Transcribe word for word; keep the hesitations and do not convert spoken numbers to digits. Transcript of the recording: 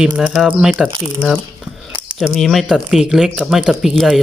พิมพ์นะครับ ไม่ตัดปีกนะครับ จะมีไม่ตัดปีกเล็กกับไม่ตัดปีกใหญ่